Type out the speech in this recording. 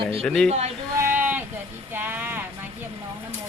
ไหนตอนนี้ บอยด้วยสวัสดีจ้า มาเยี่ยมน้องนโม